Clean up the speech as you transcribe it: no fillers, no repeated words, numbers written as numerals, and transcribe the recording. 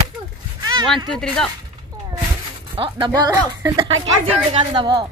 One, two, three, go. Oh, the ball. I can't see because of the ball.